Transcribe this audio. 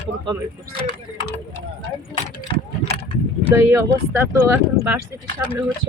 Comment করছে। তো এই অবস্থা। তো এখন ভার্সিটির সামনে হচ্ছে।